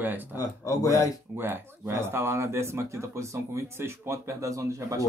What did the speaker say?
Goiás, tá? Ó o Goiás. O Goiás. O Goiás tá lá na 15ª posição com 26 pontos, perto da zona de rebaixamento.